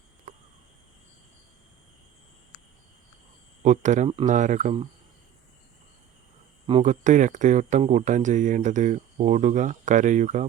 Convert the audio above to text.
ഉത്തരം നാരകം. മുഖത്ത് രക്തയോട്ടം കൂട്ടാൻ ചെയ്യേണ്ടത്? ഓടുക, കരയുക,